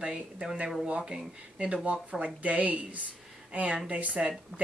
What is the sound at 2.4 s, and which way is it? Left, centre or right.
Speech, right.